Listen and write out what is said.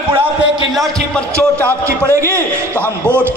बुढ़ापे की लाठी पर चोट आपकी पड़ेगी तो हम वोट।